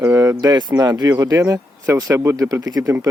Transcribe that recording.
десь на 2 години. Це все буде при такій температурі.